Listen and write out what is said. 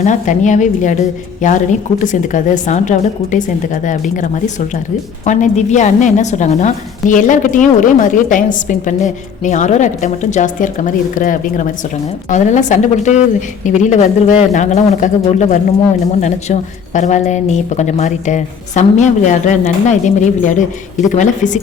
ஆனால் தனியாகவே விளையாடு, யாரோடையும் கூட்டு சேர்ந்துக்காத, சாண்ட்ராவோட கூட்டே சேர்ந்துக்காத அப்படிங்கிற மாதிரி சொல்கிறாரு. உடனே திவ்யா அண்ணன் என்ன சொல்கிறாங்கன்னா, நீ எல்லார்கிட்டையும் ஒரே மாதிரியே டைம் ஸ்பெண்ட் பண்ணு, நீ அரோரா கிட்ட மட்டும் ஜாஸ்தியாக இருக்க மாதிரி இருக்கிற அப்படிங்கிற மாதிரி சொல்கிறாங்க. அதெல்லாம் சண்டை போட்டுட்டு நீ வெளியில் வந்துருவ, நாங்களாம் உனக்காக உள்ள வரணுமோ என்னமோ நினச்சோம், பரவாயில்ல நீ இப்போ கொஞ்சம் மாறிட்ட, செம்மையாக விளையாடுற, நல்லா இதே மாதிரியே விளையாடு, இதுக்கு மேலே.